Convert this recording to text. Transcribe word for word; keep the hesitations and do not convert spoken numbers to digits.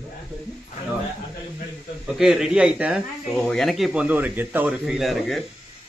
Okay, ready ஆகிட்டேன். So எனக்கே இப்போ வந்து ஒரு கெத்தாக ஒரு ஃபீலாக இருக்குது.